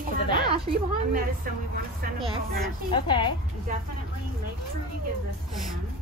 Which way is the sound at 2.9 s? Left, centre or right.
Centre.